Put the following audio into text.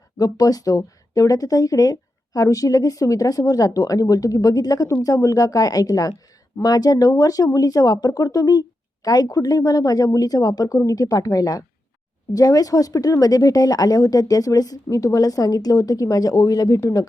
गप्प असतो. तेवढ्यात आता इकडे हा ऋषी लगेच सुमित्रासमोर जातो आणि बोलतो की बघितलं का तुमचा मुलगा काय ऐकला, माझ्या 9 वर्ष मुलीचा वापर करतो मी, काय खुडलंय मला माझ्या मुलीचा वापर करून इथे पाठवायला. ज्यावेळेस हॉस्पिटलमध्ये भेटायला आल्या होत्या त्याच वेळेस मी तुम्हाला सांगितलं होतं की माझ्या ओवीला भेटू नका.